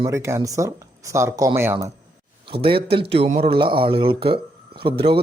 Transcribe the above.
Cancer സാർക്കോമയാണ്. ഹൃദയത്തിൽ ട്യൂമറുള്ള ആളുകൾക്ക് ഹൃദ്രോഗ.